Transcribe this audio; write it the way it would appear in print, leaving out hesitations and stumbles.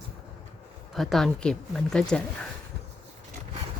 พอตอนเก็บมันก็จะ